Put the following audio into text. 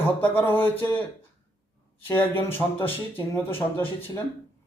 হত্যা করা হয়েছে সে একজন সন্ত্রাসী, চিহ্নিত সন্ত্রাসী ছিলেন।